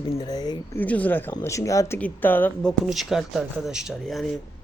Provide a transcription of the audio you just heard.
Bin liraya. Ucuz rakamlar. Çünkü artık iddia bokunu çıkarttı arkadaşlar. Yani.